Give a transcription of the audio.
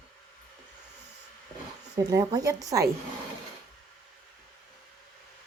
เสร็จแล้วก็ยัดใส่